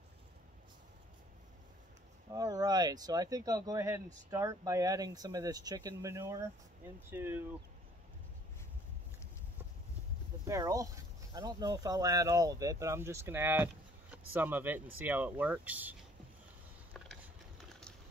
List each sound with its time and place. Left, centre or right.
2.3 s speech: centre
10.4 s speech: centre